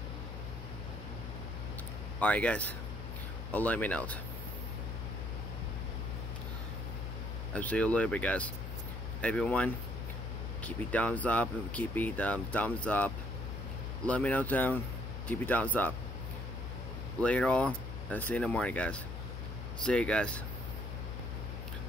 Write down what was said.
Alright guys, I'll let me know. I'll see you later, guys. Everyone, keep your thumbs up and keep your thumbs up. Let me know down, keep your thumbs up. Later on, I'll see you in the morning, guys. See you guys.